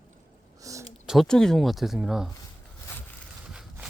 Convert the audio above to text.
저쪽이 좋은 것 같아, 승민아.